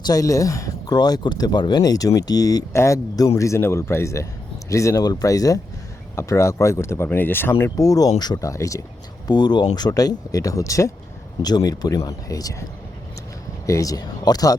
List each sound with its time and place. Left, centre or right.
0.0 s speech: left
0.9 s speech: left
2.7 s a man's voice: left
7.8 s speech: left
8.4 s speech: left
9.2 s speech: left
11.4 s speech: left
13.7 s speech: left